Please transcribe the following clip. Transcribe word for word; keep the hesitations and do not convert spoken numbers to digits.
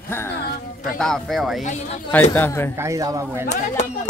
Pero estaba feo ahí. Ahí está feo. Casi daba vuelta.